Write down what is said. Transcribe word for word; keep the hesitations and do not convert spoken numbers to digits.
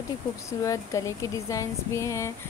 ही खूबसूरत गले के डिज़ाइंस भी हैं।